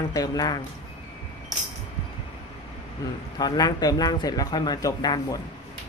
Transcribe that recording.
เติมล่าง ถอนล่างเติมล่างเสร็จแล้วค่อยมาจบด้านบน